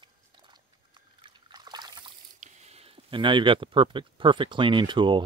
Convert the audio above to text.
And now you've got the perfect, perfect cleaning tool.